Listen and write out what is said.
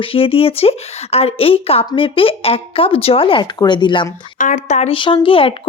বসিয়ে দিয়েছি। আর এই কাপ মেপে 1 কাপ জল অ্যাড করে দিলাম। আর তারই সঙ্গে অ্যাড